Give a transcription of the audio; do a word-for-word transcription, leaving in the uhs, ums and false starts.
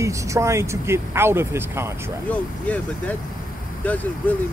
He's trying to get out of his contract. Yo, yeah, but that doesn't really.